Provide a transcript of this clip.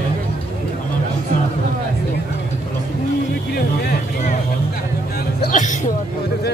আমাৰ মঞ্চৰ আশে পাশে আছে। অলপ।